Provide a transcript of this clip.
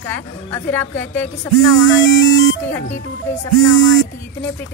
है और फिर आप कहते हैं कि सपना वहाँ आई थी, उसकी हड्डी टूट गई, सपना वहाँ आई थी, इतने पिट।